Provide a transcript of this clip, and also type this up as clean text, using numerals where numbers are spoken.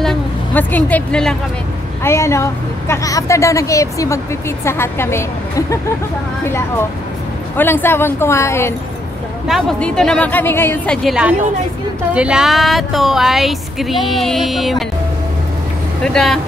Masking tape na lang kami. Ay ano, after daw ng KFC, magpi-Pizza Hut kami. Sila oh. Walang sawang kumain. Tapos dito naman kami ngayon sa gelato. Gelato, ice cream. Sudah.